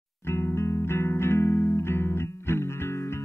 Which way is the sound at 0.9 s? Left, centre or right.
Left.